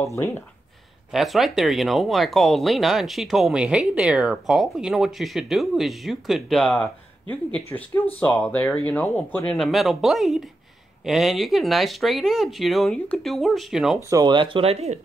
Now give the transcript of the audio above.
Lena. That's right there, you know. I called Lena and she told me, hey there, Paul, you know what you should do is you could get your Skilsaw there, you know, and put in a metal blade and you get a nice straight edge, you know, and you could do worse, you know. So that's what I did.